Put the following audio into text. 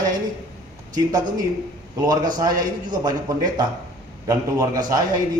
Saya ini cinta GMIM, keluarga saya ini juga banyak pendeta, dan keluarga saya ini